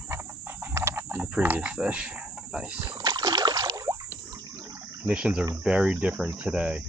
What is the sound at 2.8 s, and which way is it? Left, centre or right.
Rowboat, right.